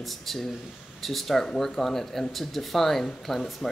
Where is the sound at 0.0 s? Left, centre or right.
Centre.